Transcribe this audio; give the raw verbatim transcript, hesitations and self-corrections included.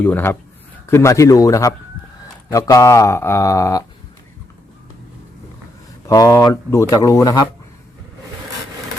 อยู่นะครับ ขึ้นมาที่รูนะครับ แล้วก็เอ่อ พอดูดจากรูนะครับ